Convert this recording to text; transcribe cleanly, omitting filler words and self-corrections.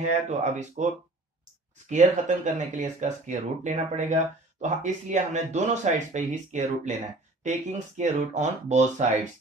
है, तो अब इसको स्क्वायर खत्म करने के लिए इसका स्क्वायर रूट लेना पड़ेगा, तो इसलिए हमने दोनों साइड्स पे ही स्क्वायर रूट लेना है, taking square root on both sides।